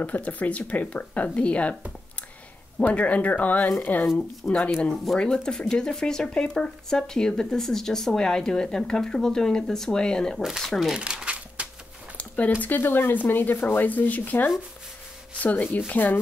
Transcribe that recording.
To put the freezer paper, the Wonderunder on and not even worry with the freezer paper. It's up to you, but this is just the way I do it. I'm comfortable doing it this way and it works for me. But it's good to learn as many different ways as you can so that you can